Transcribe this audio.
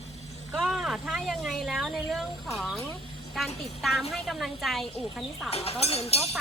ก็ถ้ายังไงแล้วในเรื่องของการติดตามให้กำลังใจอู่คณิสรออโต้เพนก็ฝ